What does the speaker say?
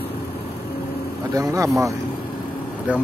Ada yang lama ini. Ada yang